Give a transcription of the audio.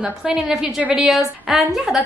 The planning of future videos. And yeah, that's